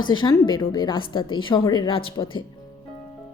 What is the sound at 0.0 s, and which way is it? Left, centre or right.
A woman's voice, centre.